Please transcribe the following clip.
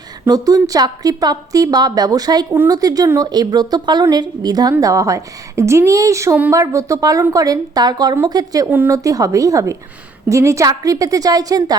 নতুন চাকরি প্রাপ্তি বা ব্যবসায়িক উন্নতির জন্য এই ব্রত পালনের বিধান দেওয়া হয়। যিনি এই সোমবার ব্রত পালন করেন তার কর্মক্ষেত্রে উন্নতি হবেই হবে। যিনি চাকরি পেতে চাইছেন তার